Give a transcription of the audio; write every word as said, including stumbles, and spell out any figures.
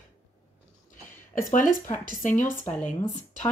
As well as practicing your spellings,